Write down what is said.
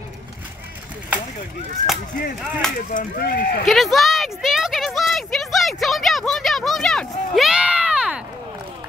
You can't see it, but I'm doing something. Get his legs, Theo! Get his legs! Get his legs! Pull him down! Pull him down! Pull him down! Yeah!